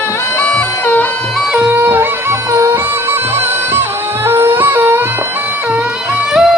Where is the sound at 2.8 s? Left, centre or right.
Right.